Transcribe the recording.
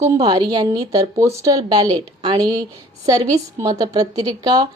कुंभार यांनी तर postal ballot आणि सर्व्हिस मतपत्रिका.